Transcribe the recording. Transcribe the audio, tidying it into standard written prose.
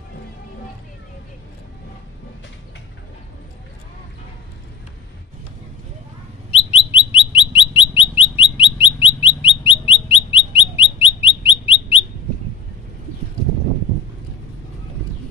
(no speech)